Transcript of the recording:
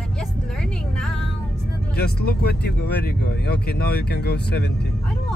I'm just learning now. It's not like Just look what you go, where you going. Okay, now you can go 70. I don't.